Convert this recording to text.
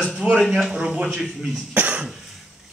Створення робочих місць.